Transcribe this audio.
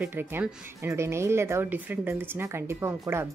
இருக்கேன். என்னுடைய நெயில் ஏதாவது டிஃப்ரெண்ட் இருந்துச்சுன்னா கண்டிப்பாக உங்க கூட.